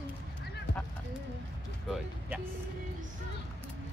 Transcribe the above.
Good. Yes.